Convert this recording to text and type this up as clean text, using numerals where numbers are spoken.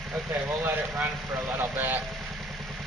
Okay, we'll let it run for a little bit.